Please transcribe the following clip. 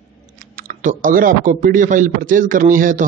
तो अगर आपको PDF file purchase करनी है तो।